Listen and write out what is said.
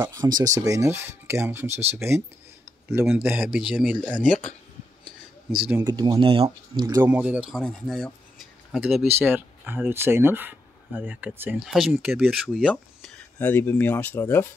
75,000 كامل 75، اللون الذهبي الجميل الأنيق. نزيدو نقدمو هنايا نلقاو موديلات اخرين هنايا هكذا بسعر هذا 90,000، هذه هكا 90، حجم كبير شوية، هذه ب110,000.